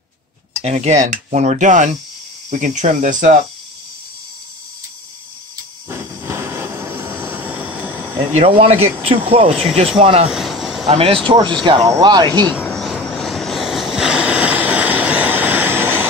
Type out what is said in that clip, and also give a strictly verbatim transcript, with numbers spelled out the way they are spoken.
And again, when we're done, we can trim this up. And you don't want to get too close. You just want to, I mean, this torch has got a lot of heat.